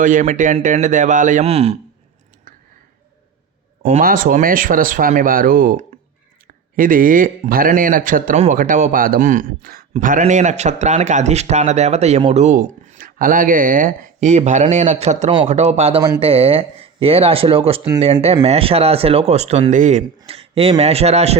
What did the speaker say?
ఏమిటి అంటే అండి, దేవాలయం ఉమా సోమేశ్వర స్వామి వారు. ఇది భరణీ నక్షత్రం 1వ పాదం. భరణీ నక్షత్రానికి అధిష్టాన దేవత యముడు. అలాగే ఈ భరణీ నక్షత్రం 1వ పాదం అంటే ఏ రాశిలోకి వస్తుంది అంటే మేషరాశిలోకి వస్తుంది. ఈ మేషరాశి.